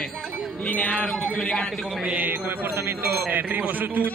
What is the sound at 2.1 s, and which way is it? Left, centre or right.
Music, right.